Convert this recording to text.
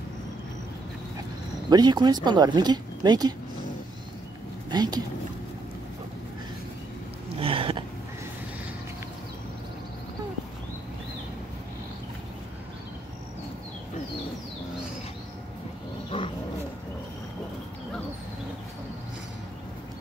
Brinca com esse, Pandora. Vem aqui, vem aqui. Vem aqui.